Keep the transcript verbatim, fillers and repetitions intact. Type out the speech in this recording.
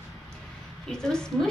You're so smushy.